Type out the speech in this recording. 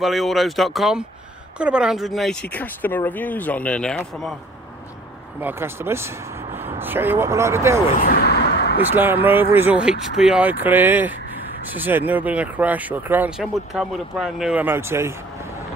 ValleyAutos.com. Got about 180 customer reviews on there now from our customers. Show you what we like to deal with. This Land Rover is all HPI clear. As I said, never been in a crash or a crunch, and would come with a brand new MOT.